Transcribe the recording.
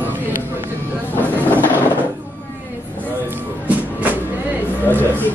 Gracias.